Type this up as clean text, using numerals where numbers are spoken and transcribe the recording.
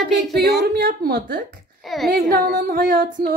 Pek bir yorum yapmadık. Evet, Mevlana'nın hayatını.